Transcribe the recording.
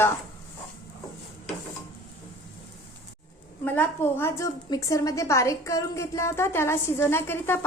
मला पोहा जो मिक्सरमध्ये बारीक करून घेतला होता त्याला शिजवण्याकरिता.